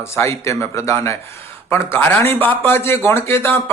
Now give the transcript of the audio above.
સાહિત્ય में પ્રદાન આય. પણ કારાણી બાપા જે ગુણ કે તા.